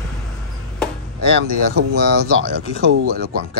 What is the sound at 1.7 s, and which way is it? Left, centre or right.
Speech, right.